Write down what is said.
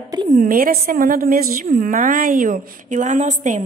Primeira semana do mês de maio. E lá nós temos